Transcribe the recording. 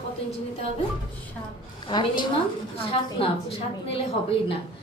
কত ইঞ্চি নিতে হবে? মিনিমাম 7 না, 7 নিলে হবেই না।